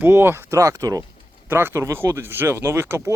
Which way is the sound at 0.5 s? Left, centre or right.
Right.